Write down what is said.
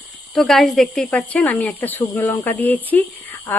তো গাইস দেখতেই পাচ্ছেন আমি একটা শুকনো লঙ্কা দিয়েছি। আর